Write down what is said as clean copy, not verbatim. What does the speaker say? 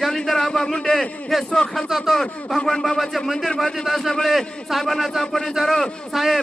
जालिंदर आबा मुंडे हे स्वखर्चातून भगवान बाबाचे मंदिर बांधित असल्यामुळे साहेबांना आपण विचारू, साहेब.